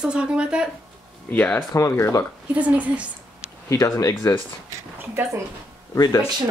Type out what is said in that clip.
Still talking about that? Yes, come over here, look. He doesn't exist. He doesn't exist. He doesn't. Read this.